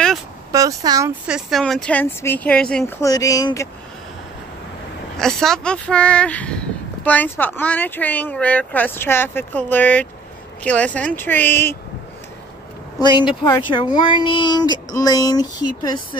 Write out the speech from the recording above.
Roof, Bose sound system with 10 speakers, including a subwoofer, blind spot monitoring, rear cross traffic alert, keyless entry, lane departure warning, lane keep assist.